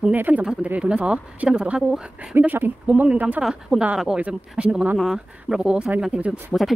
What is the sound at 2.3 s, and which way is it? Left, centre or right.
Speech, right.